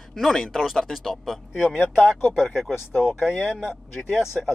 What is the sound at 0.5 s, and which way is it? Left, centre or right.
Speech, centre.